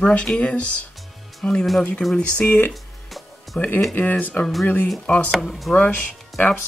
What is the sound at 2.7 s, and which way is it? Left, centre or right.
Music, centre.